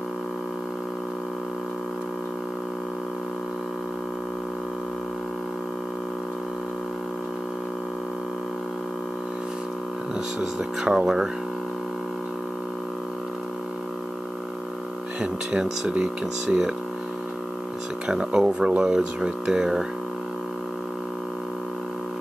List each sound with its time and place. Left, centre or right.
10.6 s speech: centre
15.1 s speech: centre
18.0 s speech: centre